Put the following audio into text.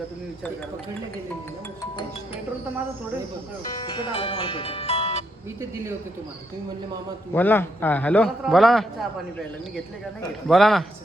तुम्ही विचार करा. पकडले गेलेले ना. पेट्रोल तर माझं थोडे फुकट आलं का मला पेट्रोल? मी ते दिले होते तुम्हाला, तुम्ही म्हणले मामा तुम्ही. बोल ना. हा, हॅलो, बोला ना. चहा पाणी प्यायला मी घेतले का नाही घेतले? बोला ना.